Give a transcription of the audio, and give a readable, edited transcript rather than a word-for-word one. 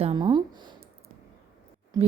చూద్దాము.